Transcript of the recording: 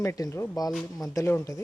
పెట్టిండ్రు, బాల్ మధ్యలో ఉంటుంది.